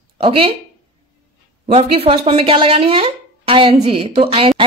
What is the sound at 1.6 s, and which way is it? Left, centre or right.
A woman's voice, right.